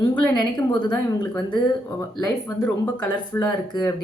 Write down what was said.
உங்களை நினைக்கும் போது தான் இவங்களுக்கு வந்து லைஃப் வந்து ரொம்ப கலர்ஃபுல்லாக இருக்குது.